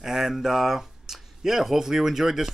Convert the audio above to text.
And yeah, hopefully you enjoyed this.